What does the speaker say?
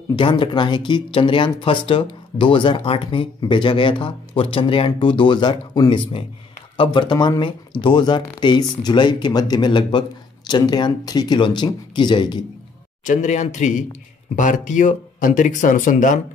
ध्यान रखना है कि चंद्रयान फर्स्ट 2008 में भेजा गया था और चंद्रयान 2 2019 में। अब वर्तमान में 2023 जुलाई के मध्य में लगभग चंद्रयान 3 की लॉन्चिंग की जाएगी। चंद्रयान 3 भारतीय अंतरिक्ष अनुसंधान।